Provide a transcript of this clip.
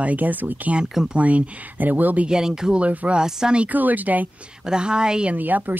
I guess we can't complain that it will be getting cooler for us. Sunny, cooler today with a high in the upper